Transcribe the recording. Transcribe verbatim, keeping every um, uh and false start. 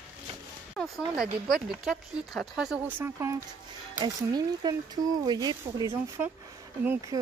Enfants, on a des boîtes de quatre litres à trois euros cinquante. Elles sont mimi comme tout, vous voyez, pour les enfants. Donc,